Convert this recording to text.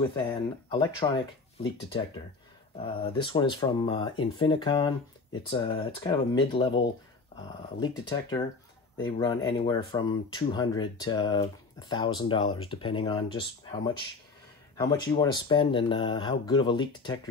With an electronic leak detector. This one is from Infinicon. It's kind of a mid-level leak detector. They run anywhere from $200 to $1,000, depending on just how much you want to spend and how good of a leak detector.